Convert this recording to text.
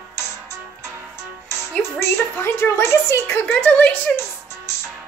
You've redefined your legacy! Congratulations!